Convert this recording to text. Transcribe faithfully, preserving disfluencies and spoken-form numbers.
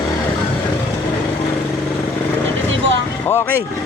Okay.